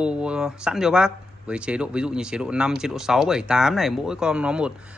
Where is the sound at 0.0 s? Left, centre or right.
Centre.